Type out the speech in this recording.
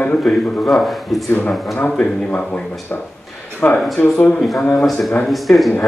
えるということが必要なのかなというふうに思いました。一応そういうふうに考えまして、第2ステージに入